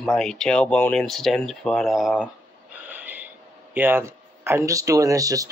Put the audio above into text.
My tailbone incident, but yeah, I'm just doing this just